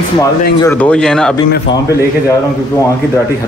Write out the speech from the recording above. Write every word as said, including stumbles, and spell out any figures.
संभाल लेंगे और दो ये है ना अभी मैं फार्म पे लेके जा रहा हूँ क्योंकि वहाँ की दराटी।